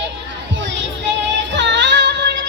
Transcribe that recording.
পুলিশে খবর।